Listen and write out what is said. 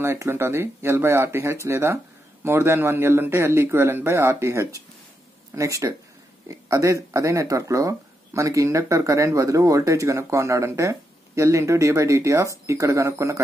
ఎట్లుంటుంది? L by RTH, లేదా more than one L ఉంటే L equivalent by RTH. Next అదే నెట్వర్క్లో మనకి ఇండక్టర్ కరెంట్ బదులు వోల్టేజ్ కనుక్కో అన్నాడంటే L into d by dt of ఇక్కడ కనుక్కున్న.